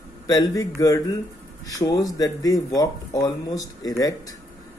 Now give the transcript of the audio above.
Pelvic girdle shows that they walked almost erect.